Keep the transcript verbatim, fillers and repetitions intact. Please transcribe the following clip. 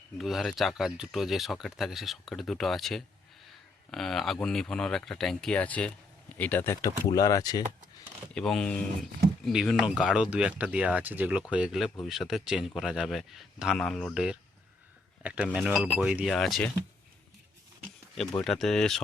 দুধারে চাকার দুটো যে সকেট থাকে সে সকেট দুটো আছে। আগুন নিভানোর একটা ট্যাঙ্কি আছে, এটাতে একটা পুলার আছে এবং বিভিন্ন গাড়ও দু একটা দেওয়া আছে যেগুলো ক্ষয়ে গেলে ভবিষ্যতে চেঞ্জ করা যাবে। ধান আনলোডের একটা ম্যানুয়াল বই দেওয়া আছে, এই বইটাতে।